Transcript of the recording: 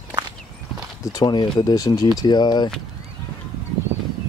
The 20th edition GTI.